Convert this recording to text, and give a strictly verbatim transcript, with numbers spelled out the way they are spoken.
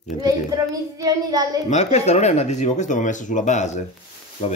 Le Gente che... intromissioni dalle Ma questo non è un adesivo, questo va messo sulla base. Vabbè.